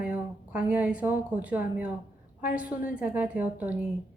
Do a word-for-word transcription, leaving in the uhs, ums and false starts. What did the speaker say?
광야에서 거주하며 활 쏘는 자가 되었더니.